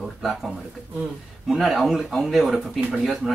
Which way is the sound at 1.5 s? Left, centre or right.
Centre.